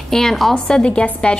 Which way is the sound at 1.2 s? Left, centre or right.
Left.